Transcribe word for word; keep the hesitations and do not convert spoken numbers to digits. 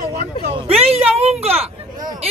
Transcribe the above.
Bei ya unga.